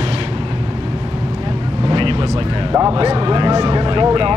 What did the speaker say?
I mean, it was like a, it wasn't an actual like game.